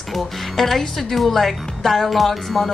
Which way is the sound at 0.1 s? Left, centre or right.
Centre.